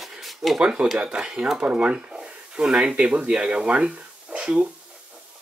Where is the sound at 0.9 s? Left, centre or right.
Centre.